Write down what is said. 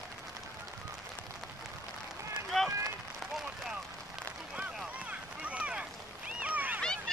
Go! 1 1,000, 2 1,000, 3 1,000.